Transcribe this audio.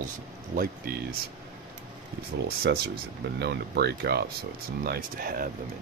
Like these little accessories have been known to break up, so it's nice to have them.